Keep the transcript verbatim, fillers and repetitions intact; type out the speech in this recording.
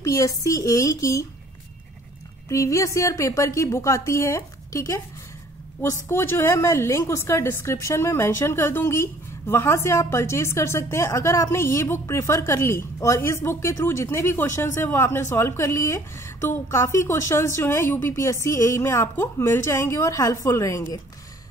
P S C A E की previous year paper की book आती है, ठीक है, उसको जो है मैं लिंक उसका डिस्क्रिप्शन में मेंशन कर दूंगी, वहां से आप परचेज कर सकते हैं। अगर आपने ये बुक प्रेफर कर ली और इस बुक के थ्रू जितने भी क्वेश्चंस हैं वो आपने सॉल्व कर लिए तो काफी क्वेश्चंस जो हैं U P P S C A E में आपको मिल जाएंगे और हेल्पफुल रहेंगे।